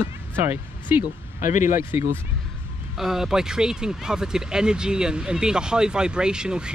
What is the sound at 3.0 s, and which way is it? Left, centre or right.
Speech, centre.